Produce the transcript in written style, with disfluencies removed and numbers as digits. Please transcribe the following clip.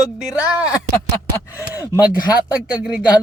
Dira. Maghatag kag regalo.